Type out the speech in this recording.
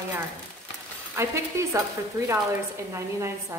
Yarn. I picked these up for $3.99